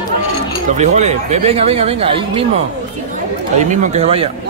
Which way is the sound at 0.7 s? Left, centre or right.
Right.